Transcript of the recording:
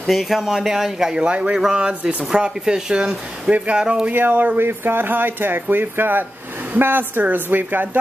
Then you come on down, you got your lightweight rods, do some crappie fishing. We've got Old Yeller, we've got High Tech, we've got Masters, we've got